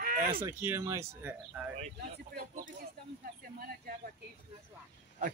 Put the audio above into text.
Essa aqui é mais. Não se preocupe que estamos na semana de água quente na Joá.